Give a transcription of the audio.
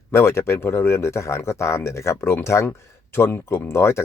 ไม่ว่าจะเป็นพลเรือนหรือทหารก็ตามเนี่ยนะครับรวมทั้งชนกลุ่มน้อย